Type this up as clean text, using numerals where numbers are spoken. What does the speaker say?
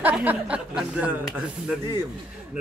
And Nadim.